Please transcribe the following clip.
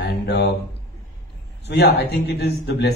And so yeah, I think it is the blessing.